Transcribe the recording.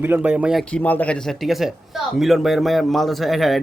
মিলন ভাইয়ের মাইয়া কি মাল দেখাইতেছে, ঠিক আছে? মিলন ভাইয়ের মাইয়া মাল দেখাচ্ছে। এটা।